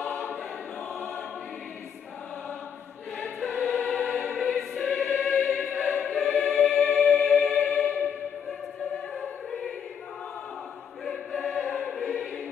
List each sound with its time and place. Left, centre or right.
0.0 s choir: left
3.4 s choir: left
6.3 s music: left
11.5 s choir: left